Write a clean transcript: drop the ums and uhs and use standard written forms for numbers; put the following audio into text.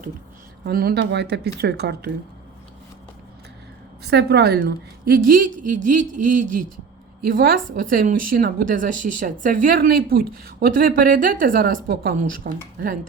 Тут. А ну давайте під цією картою. Все правильно. Ідіть, ідіть і ідіть. І вас оцей мужчина буде захищати. Це вірний путь. От ви перейдете зараз по камушкам. Гляньте.